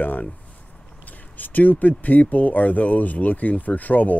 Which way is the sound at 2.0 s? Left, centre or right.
Left.